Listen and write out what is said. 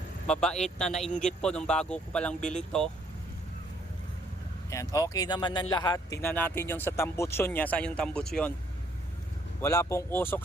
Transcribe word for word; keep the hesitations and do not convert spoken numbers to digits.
Mabait na nainggit po nung bago ko palang bili to. Ayan, okay naman ng lahat. Tingnan natin yung sa tambutso niya. Saan yung tambutso yun? Wala pong usok.